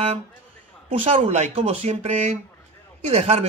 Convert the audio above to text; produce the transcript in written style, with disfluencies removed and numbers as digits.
Pulsar un like como siempre y dejarme